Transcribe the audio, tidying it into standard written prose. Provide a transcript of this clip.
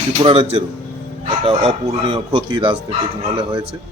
ত্রিপুরা রাজ্যেরও একটা অপূরণীয় ক্ষতি রাজনৈতিক মহলে হয়েছে।